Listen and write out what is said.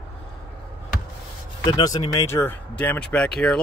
Didn't notice any major damage back here.